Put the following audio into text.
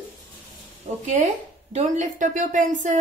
Okay, don't lift up your pencil.